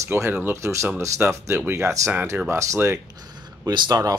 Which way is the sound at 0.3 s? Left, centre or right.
Right.